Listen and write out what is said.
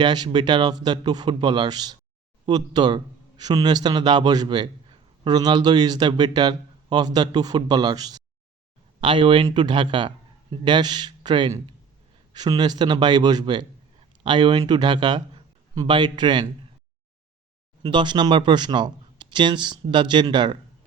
Dash better of the two footballers. উত্তর, শূন্যস্থানে দা বসবে। Ronaldo is the better of the two footballers. I went to Dhaka dash train. শূন্যস্থানে by বসবে। I went to Dhaka by train. 10 নম্বর প্রশ্ন, Change the gender.